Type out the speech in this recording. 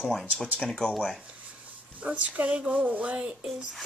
Coins. What's going to go away? What's going to go away is